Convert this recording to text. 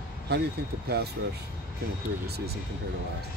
How do you think the pass rush can improve this season compared to last?